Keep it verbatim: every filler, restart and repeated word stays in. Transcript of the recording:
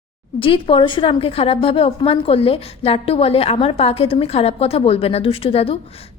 জিৎ পরশুরামকে খারাপভাবে অপমান করলে লাট্টু বলে, আমার পাকে তুমি খারাপ কথা বলবে না দুষ্টু দাদু।